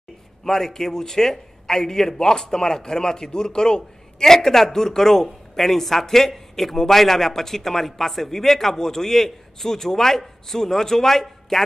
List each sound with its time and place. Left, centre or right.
0.5 s a man's voice: centre